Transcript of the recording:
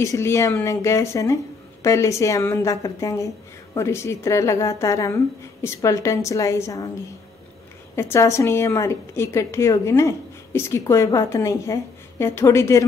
इसलिए हमने गैस है ना पहले से हम मंदा कर देंगे और इसी तरह लगातार हम इस पलटन चलाई जाएंगे। यह चाशनी हमारी इकट्ठी होगी ना, इसकी कोई बात नहीं है, यह थोड़ी देर।